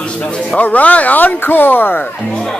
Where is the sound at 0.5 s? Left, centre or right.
Left.